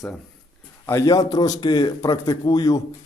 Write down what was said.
А я трошки практикую.